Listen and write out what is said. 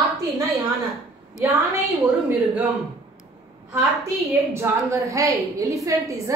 ஹாத்தினா யானை, யானை ஒரு மிருகம். ஹாத்தி ஏக் ஜான்வர் high, elephant is.